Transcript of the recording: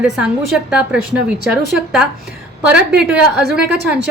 सांगू शकता, प्रश्न विचारू शकता. परत भेटूया अजून एका छानशा.